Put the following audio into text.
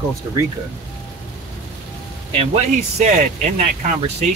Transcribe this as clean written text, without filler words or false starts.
Costa Rica. And what he said in that conversation.